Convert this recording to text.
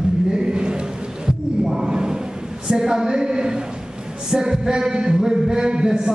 Pour moi, cette année, cette fête révèle des